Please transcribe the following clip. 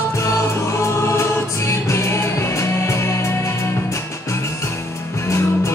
Хвалу Тебе.